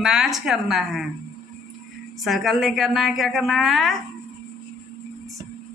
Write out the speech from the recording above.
Match करना है, circle नहीं करना है। क्या करना है?